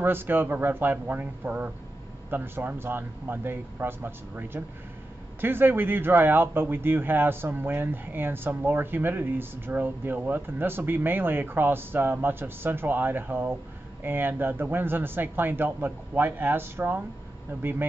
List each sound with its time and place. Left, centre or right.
0.0 s speech: right